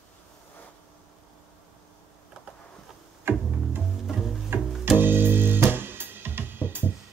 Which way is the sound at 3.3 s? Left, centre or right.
Right.